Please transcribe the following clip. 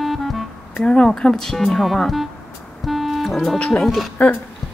不要让我看不起你，好不好？我挪出来一点。